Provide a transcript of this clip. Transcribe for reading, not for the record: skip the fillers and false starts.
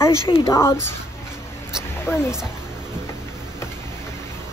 I show you dogs. Where is it?